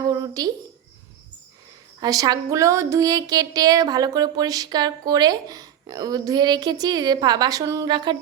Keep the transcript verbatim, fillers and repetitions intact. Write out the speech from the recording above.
রুটি। আর শাকগুলো ধুয়ে কেটে ভালো করে পরিষ্কার করে ধুয়ে রেখেছি, যে বাসন রাখার।